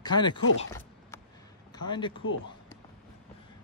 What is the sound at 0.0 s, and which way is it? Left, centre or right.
Speech, centre.